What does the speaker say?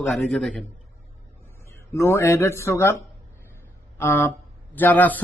এই যে দেখেন, no added sugar. যারা